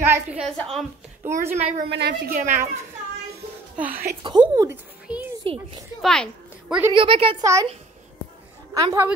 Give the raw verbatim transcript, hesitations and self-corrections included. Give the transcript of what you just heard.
Guys, because um, Boomer's in my room and I have to get him out. Oh, it's cold. It's freezing. Fine. We're gonna go back outside. I'm probably.